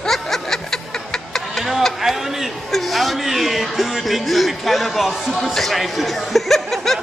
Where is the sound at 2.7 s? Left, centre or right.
Centre.